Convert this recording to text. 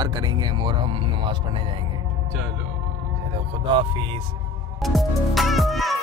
करेंगे हम और हम नमाज पढ़ने जाएंगे। चलो चलो, खुदा हाफिज़।